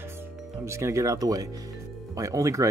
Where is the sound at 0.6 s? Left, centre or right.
Right.